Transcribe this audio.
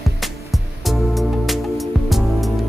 (no speech)